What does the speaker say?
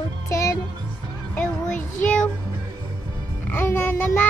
Mountain. It was you. And then the